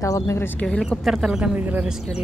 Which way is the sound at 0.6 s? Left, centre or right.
Centre.